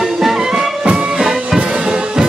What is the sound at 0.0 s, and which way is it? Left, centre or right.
Music, centre.